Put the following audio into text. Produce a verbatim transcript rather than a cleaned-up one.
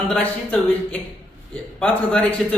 पंधराशे चव्वेचाळीस एक पाच हजार एकशे.